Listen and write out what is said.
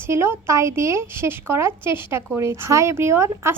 ছিল তাই দিয়ে শেষ করার চেষ্টা করেছি। Hi everyone.